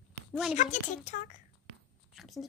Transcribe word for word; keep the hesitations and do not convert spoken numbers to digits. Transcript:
Nur eine Habt ihr TikTok? Schreibt's in die